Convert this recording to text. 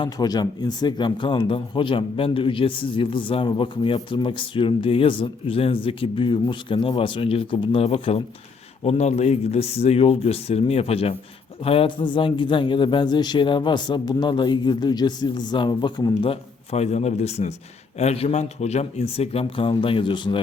Hocam Instagram kanalından hocam ben de ücretsiz yıldızname bakımı yaptırmak istiyorum diye yazın. Üzerinizdeki büyü, muska ne varsa öncelikle bunlara bakalım. Onlarla ilgili de size yol gösterimi yapacağım. Hayatınızdan giden ya da benzeri şeyler varsa bunlarla ilgili de ücretsiz yıldızname bakımında faydalanabilirsiniz. Ercüment Hocam Instagram kanalından yazıyorsunuz.